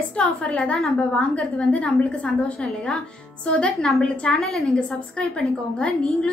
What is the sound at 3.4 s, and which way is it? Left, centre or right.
Speech, left.